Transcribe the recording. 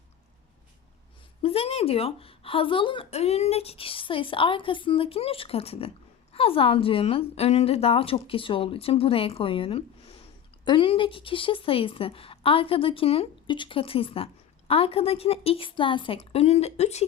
Bize ne diyor? Hazal'ın önündeki kişi sayısı arkasındakinin 3 katıdır. Hazalcığımız önünde daha çok kişi olduğu için buraya koyuyorum. Önündeki kişi sayısı arkadakinin 3 katıysa arkadakine x dersek önünde 3